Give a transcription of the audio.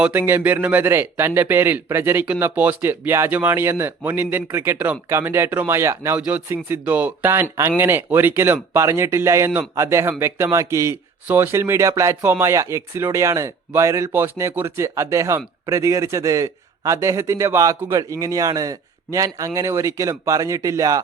ഗൗതം ഗംഭീറിനുമെതിരെ തന്റെ പേരിൽ പ്രചരിക്കുന്ന പോസ്റ്റ് വ്യാജമാണ് എന്ന് മുൻ ഇന്ത്യൻ ക്രിക്കറ്ററും കമന്റേറ്ററുമായ നവ്ജോത് സിംഗ് സിദ്ധു. താൻ അങ്ങനെ ഒരിക്കലും പറഞ്ഞിട്ടില്ല എന്നും അദ്ദേഹം വ്യക്തമാക്കി. സോഷ്യൽ മീഡിയ പ്ലാറ്റ്ഫോമായ എക്സിലൂടെയാണ് വൈറൽ പോസ്റ്റിനെ കുറിച്ച് അദ്ദേഹം പ്രതികരിച്ചത്. അദ്ദേഹത്തിന്റെ വാക്കുകൾ ഇങ്ങനെയാണ്: ഞാൻ അങ്ങനെ ഒരിക്കലും പറഞ്ഞിട്ടില്ല.